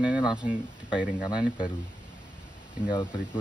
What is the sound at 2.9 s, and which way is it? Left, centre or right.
Speech, centre.